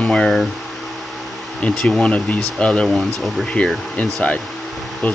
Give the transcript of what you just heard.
Somewhere into one of these other ones over here inside. Those.